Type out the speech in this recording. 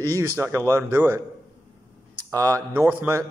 EU's not going to let them do it. North